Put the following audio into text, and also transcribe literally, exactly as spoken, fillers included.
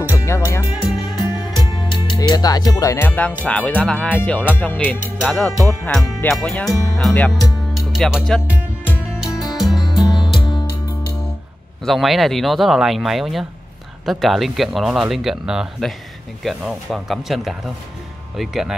Trung thực nhất các nhá. Thì hiện tại chiếc cục đẩy này em đang xả với giá là hai triệu năm trăm nghìn, giá rất là tốt, hàng đẹp quá nhá, hàng đẹp, cực đẹp và chất. Dòng máy này thì nó rất là lành máy quá nhá. Tất cả linh kiện của nó là linh kiện đây, linh kiện nó toàn cắm chân cả thôi. Linh kiện này.